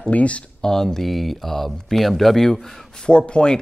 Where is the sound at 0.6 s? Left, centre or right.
Centre.